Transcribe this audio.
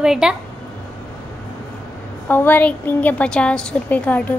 बेटा, over acting के 50 रुपये काटो।